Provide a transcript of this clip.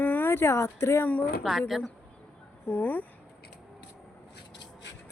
രാത്രിയാകുമ്പോ. ഫ്ലാറ്റാണ്.